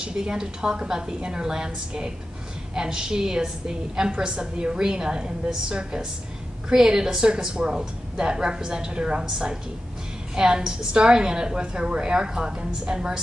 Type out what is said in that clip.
She began to talk about the inner landscape, and she, as the empress of the arena in this circus, created a circus world that represented her own psyche. And starring in it with her were Eric Hawkins and Merce.